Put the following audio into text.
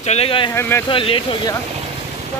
चले गए हैं, मैं थोड़ा लेट हो गया।